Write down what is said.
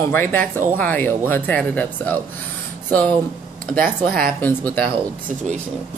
Right back to Ohio with her tatted up self. So that's what happens with that whole situation.